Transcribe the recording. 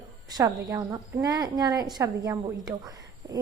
ഛർദ്ദിക്കാൻ വന്നു. പിന്നെ ഞാൻ ഛർദ്ദിക്കാൻ പോയിട്ടോ.